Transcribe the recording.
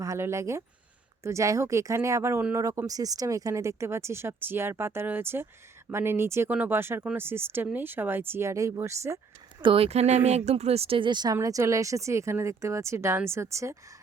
ভালো লাগে। তো যাই হোক, এখানে আবার অন্যরকম সিস্টেম। এখানে দেখতে পাচ্ছি সব চেয়ার পাতা রয়েছে, মানে নিচে কোনো বসার কোনো সিস্টেম নেই, সবাই চেয়ারেই বসছে। তো এখানে আমি একদম পুরো স্টেজের সামনে চলে এসেছি। এখানে দেখতে পাচ্ছি ডান্স হচ্ছে।